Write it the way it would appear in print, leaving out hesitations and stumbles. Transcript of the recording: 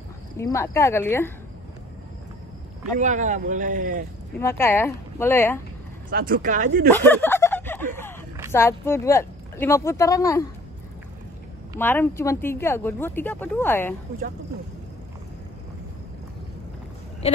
5K kali ya. 5K boleh. 5K ya, boleh ya. 1K aja dulu. 1, 2, 5 putaran lah. Kemarin cuma 3, gue 2, 3 apa 2 ya? Oh, cakep nih.